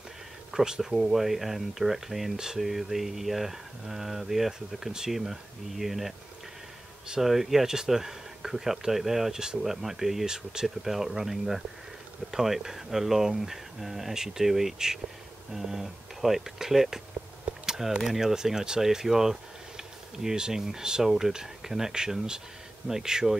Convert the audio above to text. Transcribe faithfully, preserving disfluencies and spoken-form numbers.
across the hallway and directly into the, uh, uh, the earth of the consumer unit. So yeah, just a quick update there. I just thought that might be a useful tip about running the, the pipe along uh, as you do each uh, pipe clip. Uh, the only other thing I'd say, if you are using soldered connections, make sure